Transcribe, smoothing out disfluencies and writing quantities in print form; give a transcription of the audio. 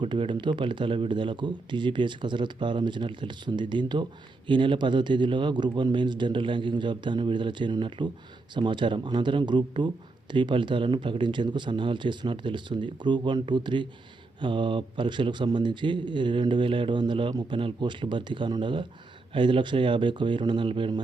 కొట్టివేయడంతో ఫలితాల విడుదలకు టీజీపీఎస్సీ కసరత్తు ప్రారంభించినట్లు తెలుస్తుంది. దీంతో ఈ నెల 10వ తేదీలోగా group 1 mains general ranking జాబితాను విడుదల చేయనున్నట్లు సమాచారం. అనంతరం గ్రూప్ 2, 3 ఫలితాలను ప్రకటించేందుకు సన్నాహాలు చేస్తున్నట్లు తెలుస్తుంది. గ్రూప్ 1, 2, 3 పరీక్షలకు సంబంధించి 2734 పోస్టులు భర్తీ కానుండగా 5,51,247 మంది.